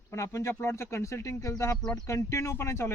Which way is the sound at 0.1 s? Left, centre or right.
Left.